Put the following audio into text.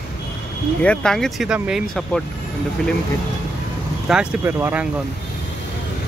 என் தங்கச்சி தான் main support இந்த ஃபிலிமுக்கு. ஜாஸ்தி பேர் வராங்க வந்து.